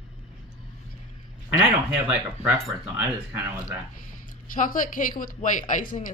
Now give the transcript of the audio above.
And I don't have like a preference on. I just kind of was that. Chocolate cake with white icing.